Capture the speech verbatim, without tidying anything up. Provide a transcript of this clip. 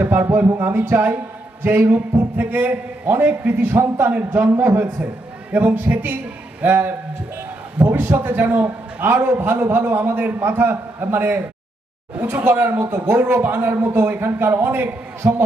পারবো। এবং আমি চাই যে এই রূপপুর থেকে অনেক কৃতি সন্তানের জন্ম হয়েছে এবং সেটি ভবিষ্যতে যেন আরো ভালো ভালো আমাদের মাথা মানে উঁচু করার মতো, গৌরব আনার মতো এখানকার অনেক সম্ভব।